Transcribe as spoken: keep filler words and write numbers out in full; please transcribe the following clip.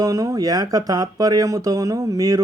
ఏక తాత్పర్యముతోను మీరు.